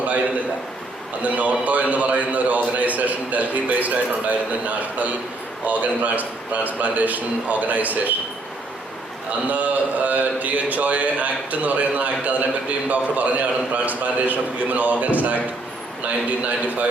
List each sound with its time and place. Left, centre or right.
0.0 s a sound: right
1.2 s a man's voice: right
9.5 s a man's voice: right